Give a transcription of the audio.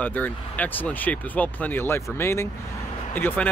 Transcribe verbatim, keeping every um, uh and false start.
Uh, they're in excellent shape as well, plenty of life remaining. And you'll find out.